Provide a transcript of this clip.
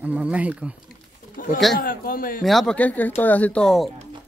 México. ¿Por qué? Mira, ¿por qué es que estoy así todo?